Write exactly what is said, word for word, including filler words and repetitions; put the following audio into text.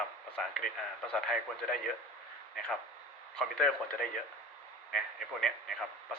ภาษาอังกฤษอ่าภาษาไทยควรจะได้เยอะ นะครับ คอมพิวเตอร์ควรจะได้เยอะ นะไอ้พวกเนี้ยนะครับภา